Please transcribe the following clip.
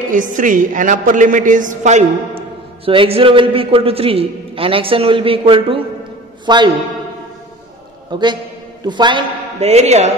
Is 3 and upper limit is 5. So x0 will be equal to 3 and xn will be equal to 5. Okay, to find the area.